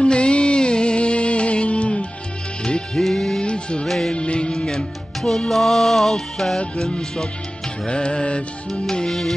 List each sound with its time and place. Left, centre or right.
0.0 s music: left
3.0 s music: centre
3.3 s music: left
3.8 s music: centre
4.1 s music: left
7.8 s music: left